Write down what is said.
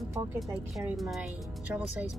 Pocket, I carry my travel size.